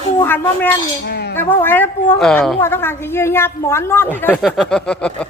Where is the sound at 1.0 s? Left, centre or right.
Left.